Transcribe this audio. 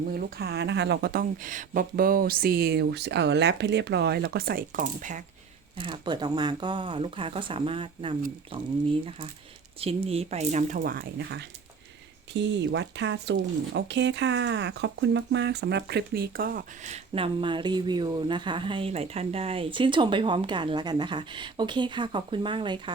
มือลูกค้านะคะ เราก็ต้อง bubble seal wrap ให้เรียบร้อย แล้วก็ใส่กล่องแพ็คนะคะ เปิดออกมาก็ลูกค้าก็สามารถนำสองนี้นะคะ ชิ้นนี้ไปนำถวายนะคะ ที่วัดท่าซุงโอเคค่ะ ขอบคุณมาก ๆสำหรับคลิปนี้ก็นำมารีวิวนะคะ ให้หลายท่านได้ชื่นชมไปพร้อมกันแล้วกันนะคะ โอเคค่ะ ขอบคุณมากเลยค่ะ